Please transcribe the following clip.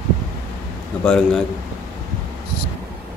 இங்க பாருங்கள்.